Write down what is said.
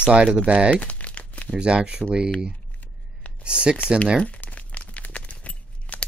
Side of the bag, there's actually 6 in there.